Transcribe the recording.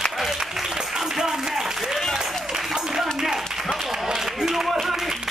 I'm done now. I'm done now. You know what, honey?